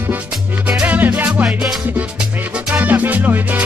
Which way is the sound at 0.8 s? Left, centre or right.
Right.